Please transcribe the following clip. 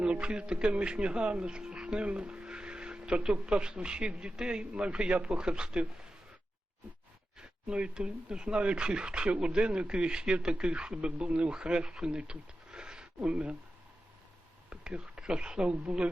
Вночі такими снігами страшними. Та тут просто всіх дітей майже я похрестив. Ну і тут не знаю, чи один якийсь є такий, щоб був не охрещений тут у мене. В таких часах були.